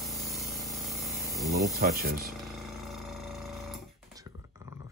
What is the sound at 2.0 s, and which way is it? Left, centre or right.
Speech, right.